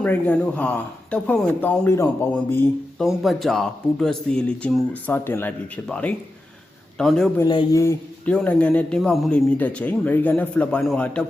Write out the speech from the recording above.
အမေရိကန်တို့ဟာတပ်ဖွဲ့ဝင်14000ပါဝင်ပြီး၃ပတ်ကြာပူးတွဲစစ်ရေးလေ့ကျင့်မှုစတင်လိုက်ပြီဖြစ်ပါတယ်။တောင်တရုတ်ပင်လယ်ရေးတရုတ်နိုင်ငံနဲ့တင်းမာမှုတွေမြင့်တက်ချိန်အမေရိကန်နဲ့ဖိလစ်ပိုင်တို့ဟာတပ်